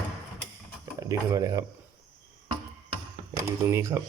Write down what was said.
ดึงขึ้นมาเลยครับ อยู่ตรงนี้ครับ